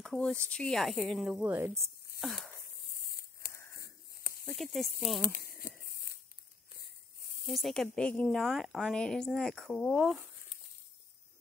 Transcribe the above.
Coolest tree out here in the woods. Oh. Look at this thing. There's like a big knot on it. Isn't that cool?